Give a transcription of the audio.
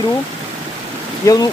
E eu não.